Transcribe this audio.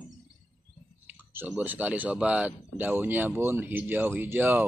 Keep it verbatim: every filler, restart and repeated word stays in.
Subur sekali sobat, daunnya pun hijau-hijau.